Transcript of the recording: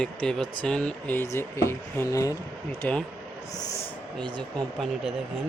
দেখতে পাচ্ছেন এই যে এই ফ্যানের এটা, এই যে কোম্পানিটা দেখেন।